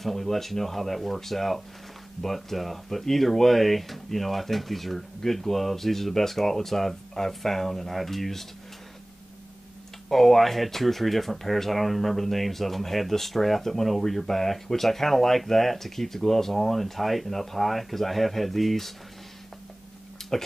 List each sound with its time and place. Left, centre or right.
0.0 s speech: centre
10.0 s speech: centre
20.3 s speech: centre